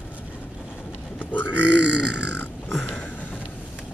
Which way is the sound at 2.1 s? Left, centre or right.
Centre.